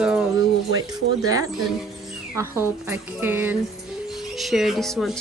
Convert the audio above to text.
So we will wait for that, and I hope I can share this one.